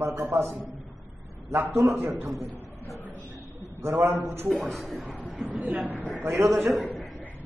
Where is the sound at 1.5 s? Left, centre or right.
Right.